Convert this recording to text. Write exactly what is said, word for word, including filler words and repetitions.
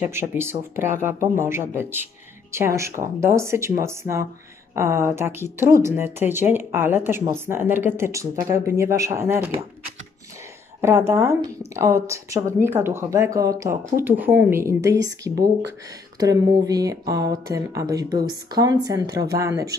Przepisów prawa, bo może być ciężko, dosyć mocno taki trudny tydzień, ale też mocno energetyczny, tak jakby nie wasza energia. Rada od przewodnika duchowego to Kuthumi, indyjski Bóg, który mówi o tym, abyś był skoncentrowany.